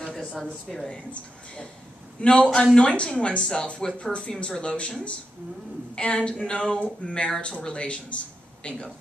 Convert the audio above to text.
Focus on the spirit. Yep. No anointing oneself with perfumes or lotions, and no marital relations. Bingo.